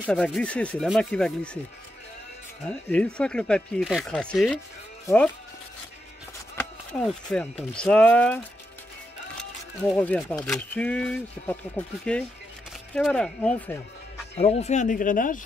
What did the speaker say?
Ça va glisser, c'est la main qui va glisser. Hein, et une fois que le papier est encrassé, hop, on ferme comme ça. On revient par-dessus, c'est pas trop compliqué. Et voilà, on ferme. Alors on fait un égrenage.